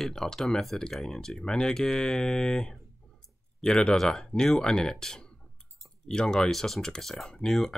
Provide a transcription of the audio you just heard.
어떤 method가 있는지, 만약에 예를 들어서 new uninit 이런 거 있었으면 좋겠어요. new.